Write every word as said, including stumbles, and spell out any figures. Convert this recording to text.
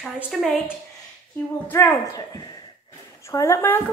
Tries to mate, he will drown her. So I let my uncle.